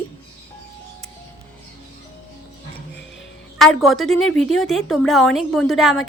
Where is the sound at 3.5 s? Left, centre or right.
Centre.